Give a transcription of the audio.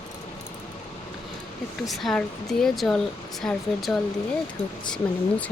একটু সার্ফ দিয়ে জল, সার্ফের জল দিয়ে ধুচ্ছি, মানে মুছে।